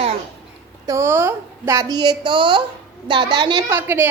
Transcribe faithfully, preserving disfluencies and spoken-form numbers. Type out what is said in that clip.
તો દાદીએ તો દાદાને પકડ્યા.